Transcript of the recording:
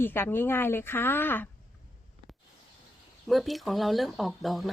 ธีการง่าย ๆเลยค่ะ เมื่อพริกของเราเริ่มออกดอกนะ